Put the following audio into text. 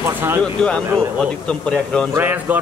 त्यो हाम्रो अधिकतम प्रयास रहन्छ।